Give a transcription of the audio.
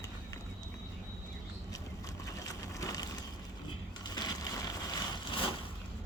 (no speech)